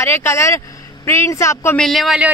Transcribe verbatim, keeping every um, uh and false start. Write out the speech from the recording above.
सारे colour prints आपको मिलने वाले।